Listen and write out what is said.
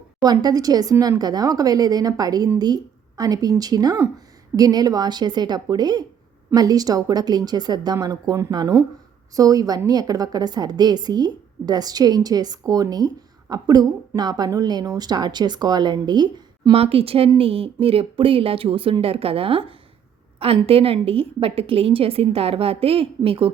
వంటది చేస్తున్నాను కదా, ఒకవేళ ఏదైనా పడింది అనిపించినా గిన్నెలు వాష్ చేసేటప్పుడే మళ్ళీ స్టవ్ కూడా క్లీన్ చేసేద్దాం అనుకుంటున్నాను. సో ఇవన్నీ ఎక్కడవక్కడ సర్దేసి డ్రెస్ చేంజ్ చేసుకొని అప్పుడు నా పనులు నేను స్టార్ట్ చేసుకోవాలండి. మా కిచెన్ని మీరు ఎప్పుడు ఇలా చూసుండరు కదా, అంతేనండి. బట్ క్లీన్ చేసిన తర్వాతే మీకు.